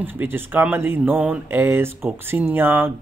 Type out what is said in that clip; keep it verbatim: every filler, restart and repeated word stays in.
which is commonly known as Coccinia.